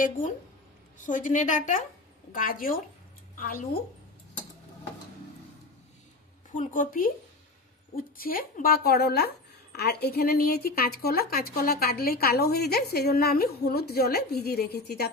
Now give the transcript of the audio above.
বেগুন, সজনে ডাঁটা, গাজর, আলু, ফুলকপি, উচ্ছে বা করলা। আর এখানে নিয়েছি কাঁচকলা। কাঁচকলা কাটলেই কালো হয়ে যায়, সেই জন্য আমি হলুদ জলে ভিজিয়ে রেখেছি।